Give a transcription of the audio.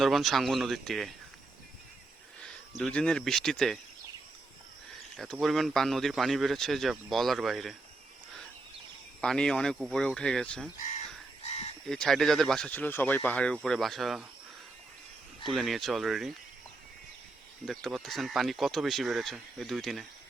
সুন্দরবন সাঙ্গু নদীর তীরে দুই দিনের বৃষ্টিতে এত পরিমাণ নদীর পানি বেড়েছে যে বলার বাইরে। পানি অনেক উপরে উঠে গেছে। এই সাইডে যাদের বাসা ছিল সবাই পাহাড়ের উপরে বাসা তুলে নিয়েছে অলরেডি। দেখতে পাচ্ছেন পানি কত বেশি বেড়েছে এই দুই দিনে।